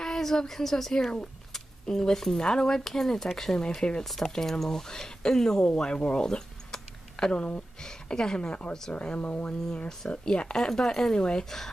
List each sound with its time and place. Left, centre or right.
0.0 s a woman's voice: centre
3.6 s a woman's voice: left
4.0 s speech: centre
5.7 s a sound: left
7.8 s a woman's voice: centre
8.9 s speech: left
9.8 s a woman's voice: left
10.5 s speech: centre
11.1 s a woman's voice: left